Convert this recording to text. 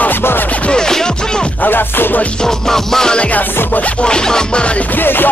My mind. I got so much on my mind. I got so much on my mind. Yeah.